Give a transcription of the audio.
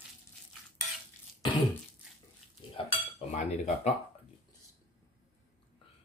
นี่ครับ ประมาณนี้นะครับเนาะ